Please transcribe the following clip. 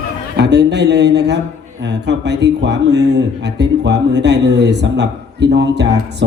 เดินได้เลยนะครับเข้าไปที่ขวามือเต็นท์ขวามือได้เลยสำหรับพี่น้องจากส